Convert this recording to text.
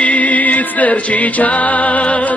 դեռ չիջած։